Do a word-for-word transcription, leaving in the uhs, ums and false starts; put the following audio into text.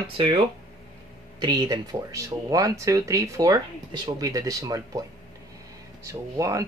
two, three, then four. So one, two, three, four. This will be the decimal point. So one,